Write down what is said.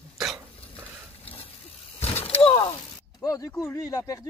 Bon, du coup, lui, il a perdu.